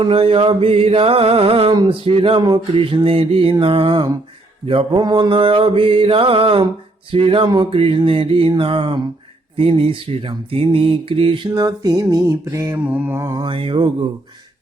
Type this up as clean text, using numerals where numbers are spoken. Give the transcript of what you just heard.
অবিরাম শ্রীরামকৃষ্ণেরই নাম, জপ মন অবিরাম শ্রীরামকৃষ্ণেরই নাম। তিনি শ্রীরাম, তিনি কৃষ্ণ, তিনি প্রেমময় গো।